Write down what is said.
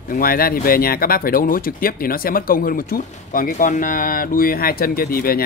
Ngoài ra thì về nhà các bác phải đấu nối trực tiếp thì nó sẽ mất công hơn một chút. Còn cái con đuôi hai chân kia thì về nhà.